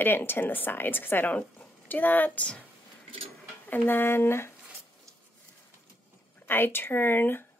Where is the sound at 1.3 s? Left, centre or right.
Centre.